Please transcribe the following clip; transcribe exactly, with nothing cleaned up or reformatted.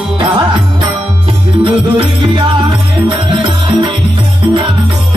आहा. सिंधुदुर्गिया.